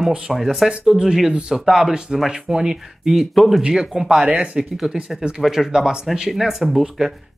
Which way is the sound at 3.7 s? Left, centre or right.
Centre.